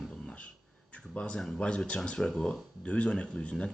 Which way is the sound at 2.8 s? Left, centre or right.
Left.